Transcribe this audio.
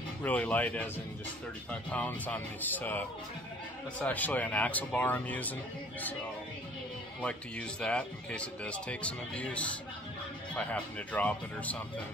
Really light, as in just 35 pounds on this. That's actually an Axlebar I'm using, so I like to use that in case it does take some abuse. If I happen to drop it or something.